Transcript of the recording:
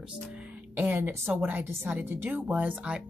And so what I decided to do was I